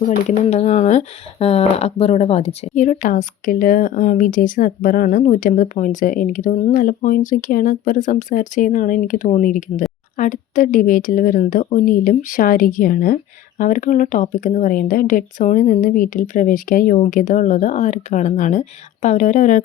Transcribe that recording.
കളിക്കുന്നുണ്ടെന്നാണ് അക്ബറോട് വാദിച്ചത്. ഈ ഒരു ടാസ്കിൽ വിജയിച്ചത് അക്ബറാണ്. 150 പോയിൻറ്റ്സ്. എനിക്ക് തോന്നുന്നു നല്ല പോയിൻറ്റ്സൊക്കെയാണ് അക്ബർ സംസാരിച്ചതെന്നാണ് എനിക്ക് തോന്നിയിരിക്കുന്നത്. അടുത്ത ഡിബേറ്റിൽ വരുന്നത് ഒനിലും ശാരികയാണ്. അവർക്കുള്ള ടോപ്പിക് എന്ന് പറയുന്നത് ഡെഡ് സോണിൽ നിന്ന് വീട്ടിൽ പ്രവേശിക്കാൻ യോഗ്യത ഉള്ളത് ആർക്കാണെന്നാണ്. അപ്പോൾ അവരവർ.